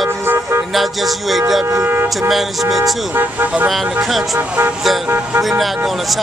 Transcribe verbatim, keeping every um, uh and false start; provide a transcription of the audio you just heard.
W, and not just U A W, to management too, around the country, that we're not gonna